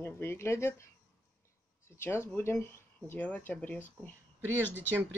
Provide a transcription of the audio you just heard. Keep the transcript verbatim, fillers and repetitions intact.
Выглядят. Сейчас будем делать обрезку. Прежде чем